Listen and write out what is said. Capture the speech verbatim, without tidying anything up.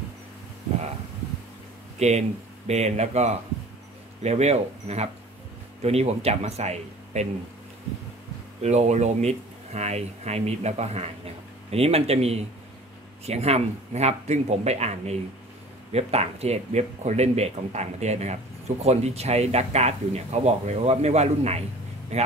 Gain เบนแล้วก็ level นะครับ ตัวนี้ผมจับมาใส่เป็น low low mid high high mid แล้วก็ high นะครับอันนี้มันจะมี เสียง hum นะครับ ซึ่งผมไปอ่านใน เว็บต่างประเทศ เว็บคนเล่นเบสของต่างประเทศนะครับ ทุกคนที่ใช้ Darkglass อยู่เนี่ยเขาบอกเลยว่าไม่ว่ารุ่นไหนนะครับ